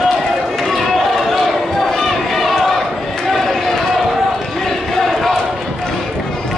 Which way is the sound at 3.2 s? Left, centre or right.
Centre.